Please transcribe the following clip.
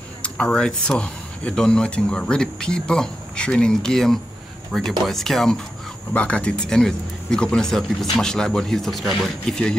Alright, so you don't know anything already, people. Training game, Reggae Boyz camp. We're back at it. Anyways, big up on yourself, people. Smash the like button, hit the subscribe button if you're here.